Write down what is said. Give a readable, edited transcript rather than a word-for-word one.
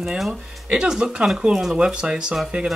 Nail. It just looked kind of cool on the website, so I figured